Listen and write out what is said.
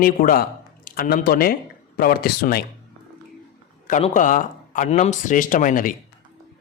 కూడా అన్నంతోనే ప్రవర్తిస్తున్నాయి. కనుక అన్నం శ్రేష్టమైనది.